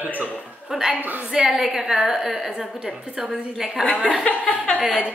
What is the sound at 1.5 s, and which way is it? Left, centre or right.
A woman's voice, centre.